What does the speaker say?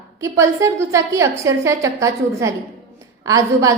की पल्सर दुचाकी अक्षरशः चक्काचूर झाली. आजूबाजू.